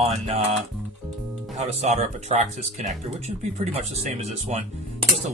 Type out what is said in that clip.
On how to solder up a Traxxas connector, which would be pretty much the same as this one, just a